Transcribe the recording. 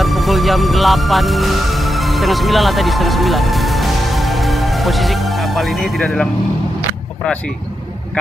Pukul jam 8, 8.30 lah tadi, 8.30. Posisi kapal ini tidak dalam operasi.